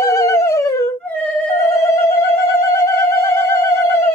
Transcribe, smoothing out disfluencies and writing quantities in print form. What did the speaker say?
(no speech)